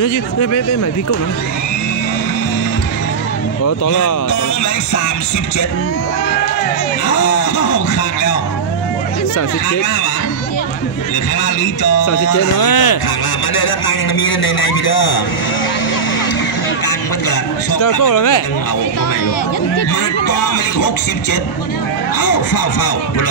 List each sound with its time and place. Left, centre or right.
0.0 s speech: left
3.6 s speech: left
7.1 s speech: left
11.8 s a man's voice: left
16.8 s speech: left
19.9 s speech: left